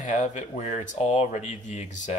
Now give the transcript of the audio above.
Have it where it's already the exact